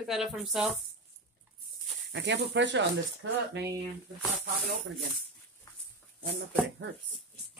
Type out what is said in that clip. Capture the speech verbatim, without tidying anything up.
Pick that up for himself. I can't put pressure on this cut, man. It's not popping open again. I don't know if it hurts.